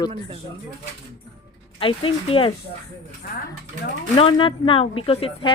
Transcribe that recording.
I think yes. No, not now because it's heavy.